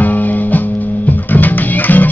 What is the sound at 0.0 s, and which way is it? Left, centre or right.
Music, left.